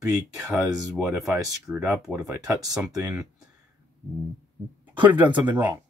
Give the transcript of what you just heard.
Because what if I screwed up? What if I touched something? Could have done something wrong.